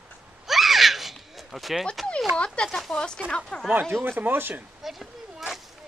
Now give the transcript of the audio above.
Okay. What do we want that the forest cannot provide? Come on, do it with emotion. What do we want?